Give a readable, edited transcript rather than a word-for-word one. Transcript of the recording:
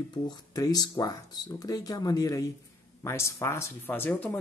Por 3 quartos. Eu creio que é a maneira aí mais fácil de fazer. Outra